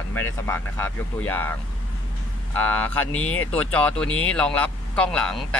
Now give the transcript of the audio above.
ไม่ได้สมัครนะครับ ยกตัวอย่าง คันนี้ตัวจอตัวนี้รองรับกล้องหลังแต่